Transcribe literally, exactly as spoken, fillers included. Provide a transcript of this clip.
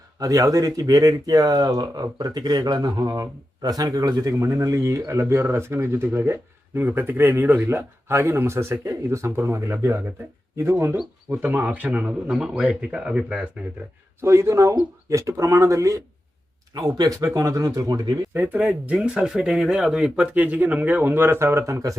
ಅದು ಯಾವುದೇ ರೀತಿ ಬೇರೆ ರೀತಿಯ ಪ್ರತಿಕ್ರಿಯೆಗಳನ್ನು ರಾಸಾಯನಿಕಗಳ ಜೊತೆಗೆ ಮಣ್ಣಿನಲ್ಲಿ ಲಭ್ಯವಿರೋ ರಾಸಾಯನಿಕಗಳ ಜೊತೆಗಳಿಗೆ ನಿಮಗೆ ಪ್ರತಿಕ್ರಿಯೆ ನೀಡೋದಿಲ್ಲ. ಹಾಗೆ ನಮ್ಮ ಸಸ್ಯಕ್ಕೆ ಇದು ಸಂಪೂರ್ಣವಾಗಿ ಲಭ್ಯವಾಗುತ್ತೆ. ಇದು ಒಂದು ಉತ್ತಮ ಆಪ್ಷನ್ ಅನ್ನೋದು ನಮ್ಮ ವೈಯಕ್ತಿಕ ಅಭಿಪ್ರಾಯ ಸ್ನೇಹಿತರೆ. ಸೊ ಇದು ನಾವು ಎಷ್ಟು ಪ್ರಮಾಣದಲ್ಲಿ ನಾವು ಉಪಯೋಗಿಸಬೇಕು ಅನ್ನೋದನ್ನು ತಿಳ್ಕೊಂಡಿದ್ದೀವಿ ಸ್ನೇಹಿತರೆ. ಜಿಂಕ್ ಸಲ್ಫೇಟ್ ಏನಿದೆ ಅದು ಇಪ್ಪತ್ತು ಕೆ ಜಿಗೆ ನಮಗೆ ಒಂದೂವರೆ ಸಾವಿರ ತನಕ.